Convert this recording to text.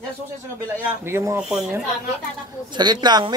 Yan, susi sa kabila ya. Bigyan mo nga phone niya. Saglit lang.